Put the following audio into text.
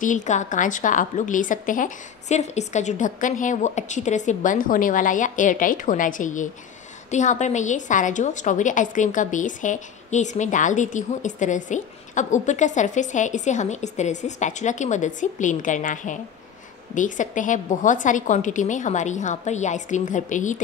Steel का, कांच का आप लोग ले सकते हैं। सिर्फ इसका जो ढक्कन है वो अच्छी तरह से बंद होने वाला या एयर टाइट होना चाहिए। तो यहाँ पर मैं ये सारा जो strawberry ice cream का बेस है ये इसमें डाल देती हूँ इस तरह से। अब ऊपर का सरफेस है इसे हमें इस तरह से स्पैचुला की मदद से प्लेन करना है। देख सकते हैं बहुत सारी क्वांटिटी में हमारी यहाँ पर ये आइसक्रीम घर पर ही।